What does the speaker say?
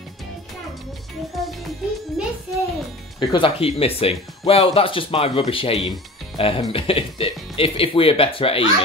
Because you keep missing. Because I keep missing. Well, that's just my rubbish aim. If we are better at aiming.